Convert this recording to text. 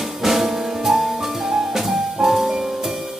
Okay.